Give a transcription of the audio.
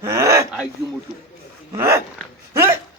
આઈ ગયું મોટું.